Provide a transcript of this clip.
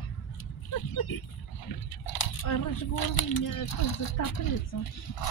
Ai, rasgou a linha, a coisa está presa.